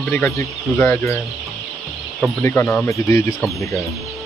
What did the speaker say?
Company का जी चूज़ा है जो है, कंपनी का नाम है जदीद, जिस कंपनी का है।